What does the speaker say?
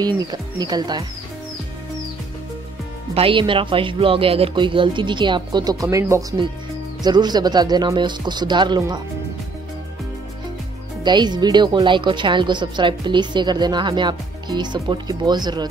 ही निकलता है। भाई ये मेरा फर्स्ट ब्लॉग है, अगर कोई गलती दिखे आपको तो कमेंट बॉक्स में ज़रूर से बता देना, मैं उसको सुधार लूँगा। गाइस वीडियो को लाइक और चैनल को सब्सक्राइब प्लीज़ से कर देना, हमें आपकी सपोर्ट की बहुत ज़रूरत।